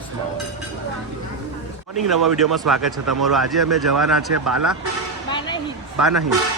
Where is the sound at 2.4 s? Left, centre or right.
Centre.